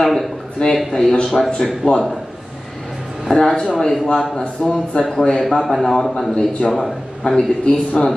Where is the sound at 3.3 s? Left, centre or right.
Centre.